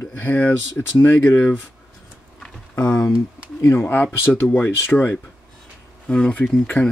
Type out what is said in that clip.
Has its negative, you know, opposite the white stripe. I don't know if you can kind of